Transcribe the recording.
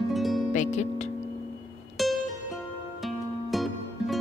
Packet.